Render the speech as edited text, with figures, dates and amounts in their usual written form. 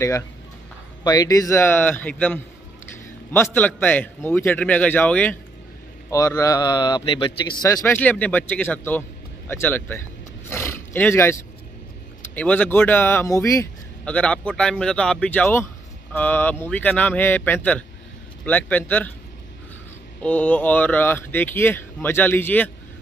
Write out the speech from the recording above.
But it is एकदम मस्त लगता है मूवी थिएटर में अगर जाओगे और अपने बच्चे के, स्पेशली अपने बच्चे के साथ तो अच्छा लगता है। Anyways guys, it was a good movie. अगर आपको टाइम मिला तो आप भी जाओ। मूवी का नाम है panther, black panther, और देखिए, मज़ा लीजिए।